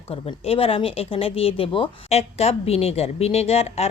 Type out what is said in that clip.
করবেন। এবার আমি এখানে দিয়ে দেব 1 cup vinegar. Vinegar আর